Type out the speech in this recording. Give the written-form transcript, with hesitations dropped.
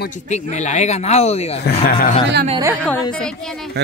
Chistín, me la he ganado, diga. Me la merezco, dice.